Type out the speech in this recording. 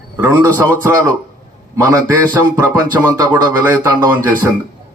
2 సంవత్సరాలు మన దేశం ప్రపంచమంతా కూడా విలయతాండవం చేసింది.